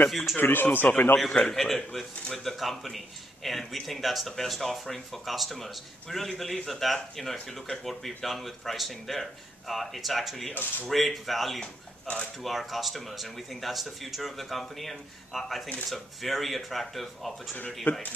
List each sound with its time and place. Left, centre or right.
0.1 s speech: centre
0.4 s speech: left
1.5 s speech: centre
10.5 s speech: left
10.9 s speech: centre
11.6 s speech: left
12.4 s speech: centre
17.9 s speech: left